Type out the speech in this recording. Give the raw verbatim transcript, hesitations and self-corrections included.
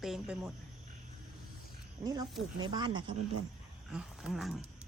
ตงไปหมด อันนี้เราปลูกในบ้านนะคะเพื่อนๆเอาข้างล่างนี่